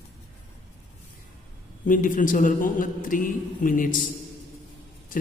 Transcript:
மீன் difference எவ்வளோ இருக்கும்? இங்கே 3 மினிட்ஸ்.